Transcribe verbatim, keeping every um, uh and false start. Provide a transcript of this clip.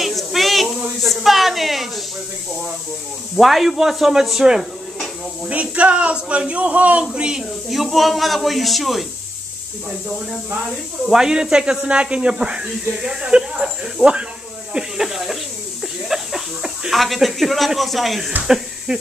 Speak Spanish. Why you bought so much shrimp? Because when you're hungry, you buy more than what you should. Why you didn't take a snack in your purse? What? A que te tiro la cosa esa.